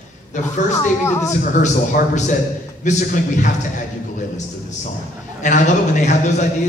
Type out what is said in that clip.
The first day we did this in rehearsal, Harper said, "Mr. Klinck, we have to add ukuleles to this song." And I love it when they have those ideas.